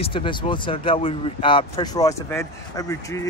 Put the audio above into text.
System as well, so that we pressurize the van and reduce.